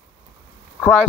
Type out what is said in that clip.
Christ.